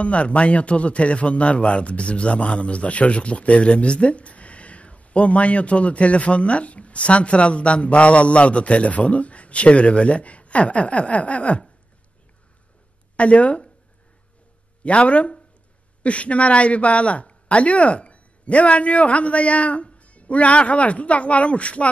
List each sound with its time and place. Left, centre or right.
0.0 s a man's voice: left
13.1 s a man's voice: left
14.8 s a man's voice: left